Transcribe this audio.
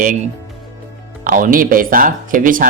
ง เอานี่ไปซะเคล็ดวิชา